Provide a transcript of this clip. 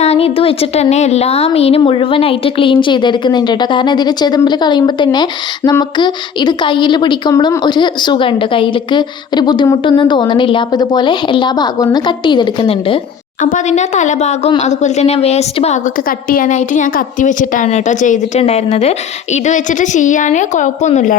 ഞാൻ ഇത് വെച്ചിട്ട് തന്നെ എല്ലാ മീനും മുഴുവനായിട്ട് ക്ലീൻ ചെയ്തെടുക്കുന്നുണ്ട് കേട്ടോ. കാരണം ഇതിൽ ചെതുമ്പിൽ കളയുമ്പോൾ തന്നെ നമുക്ക് ഇത് കയ്യിൽ പിടിക്കുമ്പോഴും ഒരു സുഖമുണ്ട്, കയ്യിലേക്ക് ഒരു ബുദ്ധിമുട്ടൊന്നും തോന്നണില്ല. അപ്പോൾ ഇതുപോലെ എല്ലാ ഭാഗവും ഒന്ന് കട്ട് ചെയ്തെടുക്കുന്നുണ്ട്. അപ്പോൾ അതിന്റെ തലഭാഗവും അതുപോലെ തന്നെ വേസ്റ്റ് ഭാഗമൊക്കെ കട്ട് ചെയ്യാനായിട്ട് ഞാൻ കത്തി വെച്ചിട്ടാണ് കേട്ടോ ചെയ്തിട്ടുണ്ടായിരുന്നത്. ഇത് വെച്ചിട്ട് ചെയ്യാൻ കുഴപ്പമൊന്നുമില്ല.